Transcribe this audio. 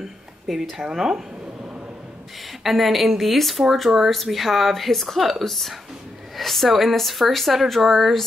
Baby Tylenol. And then in these four drawers, we have his clothes. So in this first set of drawers,